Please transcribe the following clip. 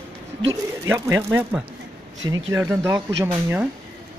Dur, yapma yapma yapma. Seninkilerden daha kocaman ya.